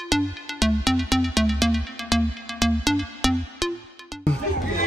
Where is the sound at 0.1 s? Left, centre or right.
Centre.